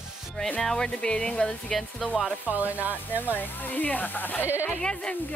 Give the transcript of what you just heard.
Right now we're debating whether to get into the waterfall or not. Am I? Yeah. I guess I'm good.